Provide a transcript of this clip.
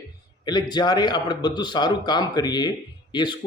એટલે જ્યારે આપણે બધું સારું કામ કરીએ એ.